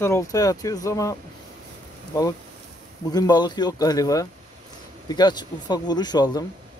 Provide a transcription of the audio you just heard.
Oltaya atıyoruz ama balık bugün balık yok galiba. Birkaç ufak vuruş aldım.